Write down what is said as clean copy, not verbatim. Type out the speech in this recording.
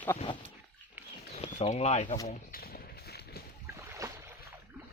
สองลายครับผม